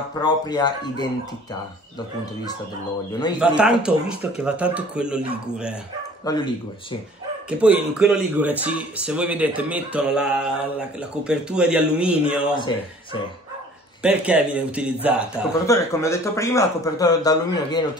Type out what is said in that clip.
Propria identità dal punto di vista dell'olio. Va tanto, ho visto che va tanto quello ligure. L'olio ligure, sì. Che poi in quello ligure, se voi vedete, mettono la copertura di alluminio. Sì. Perché viene utilizzata? La copertura, come ho detto prima, la copertura d'alluminio viene